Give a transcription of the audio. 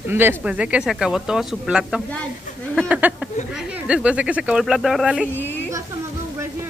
Después de que se acabó todo su plato. Después de que se acabó el plato, ¿verdad, Ali? Sí.